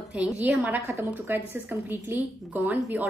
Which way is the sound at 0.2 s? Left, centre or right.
Right.